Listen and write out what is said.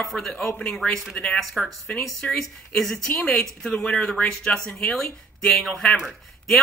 For the opening race for the NASCAR Xfinity Series is a teammate to the winner of the race, Justin Haley, Daniel Hemric. Daniel